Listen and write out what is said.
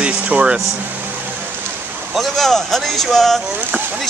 These tourists.